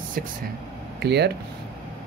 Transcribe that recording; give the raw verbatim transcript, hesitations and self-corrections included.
Six हैं। Clear.